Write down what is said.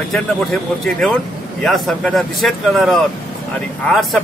प्रचंड मोठे मोर्चे नेऊन या सरकारचा निषेध करणार आहोत आणि 8.